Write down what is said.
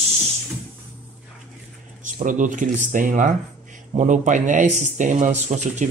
Os produtos que eles têm lá. Monopainéis, sistemas construtivos.